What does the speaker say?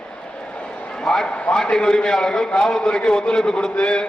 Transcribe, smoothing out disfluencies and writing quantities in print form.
மாட்டின் உரிமையாளர்கள் காவல்துறைக்கு ஒத்துழைப்பு கொடுத்து.